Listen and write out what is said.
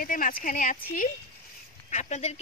মাঝখানে আছি। আপনাদেরকে।